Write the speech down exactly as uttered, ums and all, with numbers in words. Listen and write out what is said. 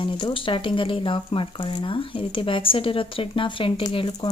ಇದು ಸ್ಟಾರ್ಟಿಂಗಲ್ಲಿ ಲಾಕ್ ಮಾಡ್ಕೊಳ್ಳೋಣ. ಈ ರೀತಿ ಬ್ಯಾಕ್ ಸೈಡ್ ಇರೋ ಥ್ರೆಡ್ನ ಫ್ರಂಟಿಗೆ ಎಳ್ಕೊಂಡು.